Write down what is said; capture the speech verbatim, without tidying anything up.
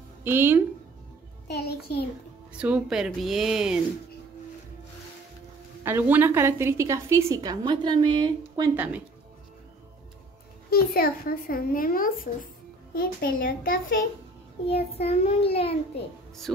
In. Inteligente. Súper bien. Algunas características físicas, muéstrame, cuéntame. Mis ojos son hermosos, mi pelo es café y yo soy muy grande.